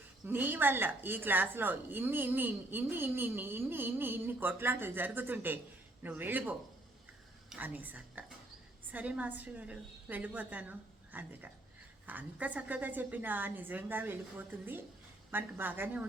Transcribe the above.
నీ వల్ల ఈ క్లాస్లో ఇన్ని ఇన్ని ఇన్ని ఇన్ని ఇన్ని ఇన్ని ఇన్ని ఇన్ని కొట్లాటలు జరుగుతుంటే నువ్వు వెళ్ళిపో అనేసట. సరే మాస్టర్ గారు వెళ్ళిపోతాను అందట. అంత చక్కగా చెప్పినా నిజంగా వెళ్ళిపోతుంది, మనకు బాగానే.